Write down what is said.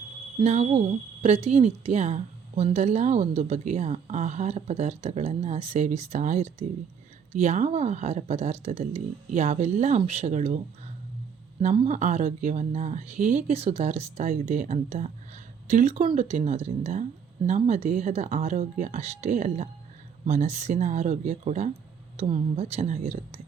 ನಾವು ಪ್ರತಿನಿತ್ಯ ಒಂದಲ್ಲ ಒಂದು ಬಗೆಯ ಆಹಾರ ಪದಾರ್ಥಗಳನ್ನು ಸೇವಿಸ್ತಾ ಇರ್ತೀವಿ. ಯಾವ ಆಹಾರ ಪದಾರ್ಥದಲ್ಲಿ ಯಾವೆಲ್ಲ ಅಂಶಗಳು ನಮ್ಮ ಆರೋಗ್ಯವನ್ನು ಹೇಗೆ ಸುಧಾರಿಸ್ತಾ ಇದೆ ಅಂತ ತಿಳ್ಕೊಂಡು ತಿನ್ನೋದ್ರಿಂದ ನಮ್ಮ ದೇಹದ ಆರೋಗ್ಯ ಅಷ್ಟೇ ಅಲ್ಲ, ಮನಸ್ಸಿನ ಆರೋಗ್ಯ ಕೂಡ ತುಂಬ ಚೆನ್ನಾಗಿರುತ್ತೆ.